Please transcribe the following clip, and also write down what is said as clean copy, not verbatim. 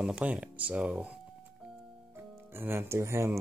On the planet. So, and then through him,